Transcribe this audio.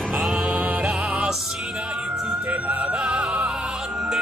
嵐が行く手阻んで。